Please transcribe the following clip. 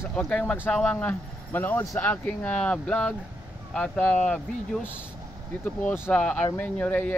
Huwag kayong magsawang manood sa aking vlog at videos dito po sa Armenio Reyes.